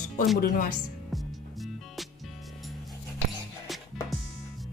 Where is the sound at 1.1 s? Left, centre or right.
Centre.